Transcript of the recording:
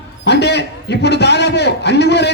అంటే ఇప్పుడు దాదాపు అన్ని కూడా.